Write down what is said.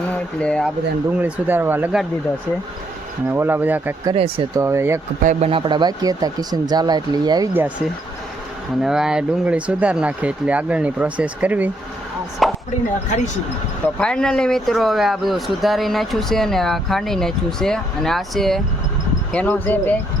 એટલે આ બધાને ડુંગળી સુધારવા લગાડી દીધા છે અને ઓલા બધા કંઈક કરે છે. તો હવે એક ભાઈબંધ આપણા બાકી હતા, કિશન ઝાલા, એટલે એ આવી ગયા છે. અને હવે આ ડુંગળી સુધાર નાખે એટલે આગળની પ્રોસેસ કરવી. તો ફાઇનલી મિત્રો, હવે આ બધું સુધારી નાખ્યું છે અને આ ખાંડી નાખ્યું છે. અને આ છે એનો છે બે.